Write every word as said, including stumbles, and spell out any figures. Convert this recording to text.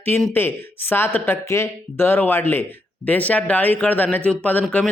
तीन ते सात टक्के दर वाढले. देशात डाळी, कडधान्याचे उत्पादन कमी.